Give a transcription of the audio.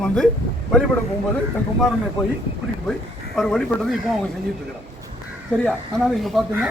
வந்து வழிபட போகும்போது தன் குமாரனை போய் கூட்டிகிட்டு போய் அவர் வழிபட்டது இப்போ அவங்க செஞ்சுட்டு இருக்கிறாங்க. சரியா? அதனால் இங்கே பார்த்தீங்கன்னா.